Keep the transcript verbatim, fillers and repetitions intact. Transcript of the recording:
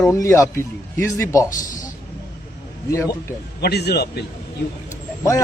Only appealing. He is the boss. We have to tell. What is your appeal? You My.